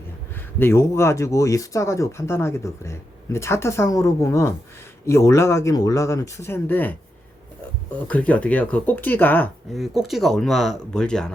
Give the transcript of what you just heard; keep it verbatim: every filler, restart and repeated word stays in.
근데 요거 가지고 이 숫자 가지고 판단하기도 그래. 근데 차트상으로 보면 이게 올라가긴 올라가는 추세인데 어, 그렇게 어떻게 해요? 그 꼭지가, 이 꼭지가 얼마 멀지 않아.